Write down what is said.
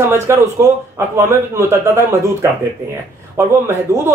समझकर उसको अक़वाम मुत्तहिदा तक महदूद कर देते हैं और वो महदूद।